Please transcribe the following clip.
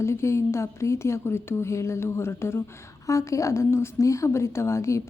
ಸಲಿಗೆಯಿಂದ ಪ್ರೀತಿಯ ಕುರಿತು ಹೇಳಲು ಹೊರಟರೂ ಆಕೆ ಅದನ್ನು ಸ್ನೇಹಭರಿತವಾಗಿ.